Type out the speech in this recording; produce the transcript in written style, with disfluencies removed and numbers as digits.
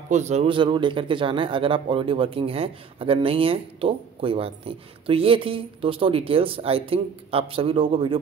आपको ज़रूर ज़रूर लेकर के जाना है अगर आप ऑलरेडी वर्किंग हैं, अगर नहीं है तो कोई बात नहीं। तो ये थी दोस्तों details. I think आप सभी लोगों को वीडियो।